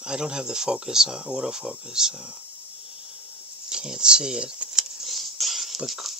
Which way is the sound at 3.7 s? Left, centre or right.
Centre.